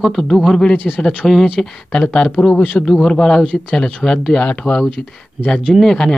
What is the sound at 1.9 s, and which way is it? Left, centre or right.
Speech, left.